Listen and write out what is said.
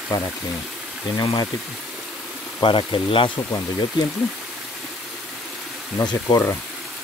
Para que esté neumático, para que el lazo cuando yo tiemple no se corra.